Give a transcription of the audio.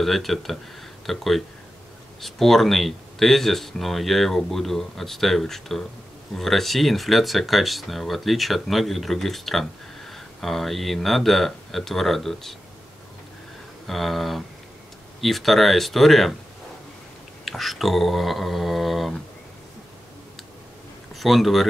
Это такой спорный тезис, но я его буду отстаивать, что в России инфляция качественная, в отличие от многих других стран. И надо этого радоваться. И вторая история, что фондовый